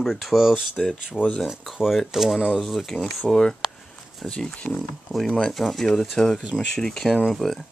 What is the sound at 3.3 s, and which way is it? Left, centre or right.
Speech, centre.